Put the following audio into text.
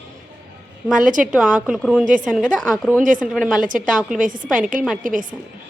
మల్లె చెట్టు ఆకులు క్రూన్ చేశాను కదా, ఆ క్రూన్ చేసినటువంటి మల్లె చెట్టు ఆకులు వేసేసి పైనకి మట్టి వేసాను.